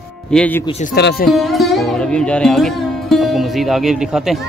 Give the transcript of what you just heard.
ये जी कुछ इस तरह से। और अभी हम जा रहे हैं आगे, आपको मज़ीद आगे दिखाते हैं।